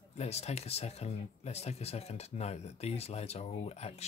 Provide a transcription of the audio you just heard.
Let's take a second to note that these lathes are all